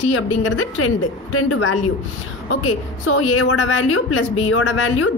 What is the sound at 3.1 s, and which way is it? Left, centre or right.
A woman's voice, left.